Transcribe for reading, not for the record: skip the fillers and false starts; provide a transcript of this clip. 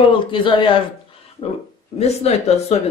Проволокой завяжут. Весной-то особенно.